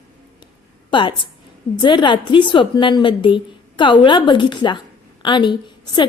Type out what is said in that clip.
5. जर रात्री स्वप्नांमध्ये कावळा बघितला आणि